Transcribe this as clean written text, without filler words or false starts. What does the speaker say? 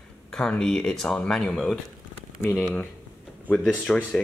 Currently it's on manual mode, meaning with this joystick